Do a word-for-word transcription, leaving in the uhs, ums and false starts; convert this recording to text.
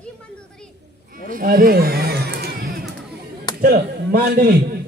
अरे चलो मांडवी।